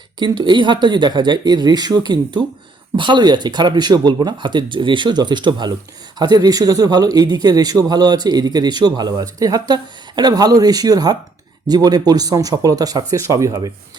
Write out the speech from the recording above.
কিন্তু এই হাতটা যদি দেখা যায়, এর রেশিও কিন্তু ভালোই আছে, খারাপ রেশিও বলবো না, হাতের রেশিও যথেষ্ট ভালো। হাতের রেশিও যথেষ্ট ভালো, এই দিকের রেশিও ভালো আছে, এই দিকের রেশিও ভালো আছে। তাই হাতটা একটা ভালো রেশিওর হাত, জীবনে পরিশ্রম, সফলতা, সাকসেস সবই হবে।